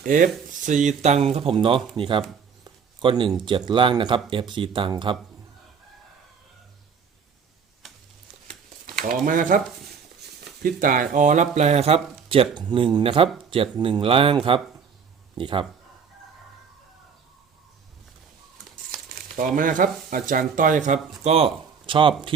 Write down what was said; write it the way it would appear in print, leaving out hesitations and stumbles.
FC ตังครับผมเนาะนี่ครับ ก็17ล่างนะครับ FC ตังครับ ต่อมาครับ พี่ต่ายอรับแปลครับ71นะครับ71ล่างครับ นี่ครับ ต่อมาครับอาจารย์ต้อยครับก็ชอบที่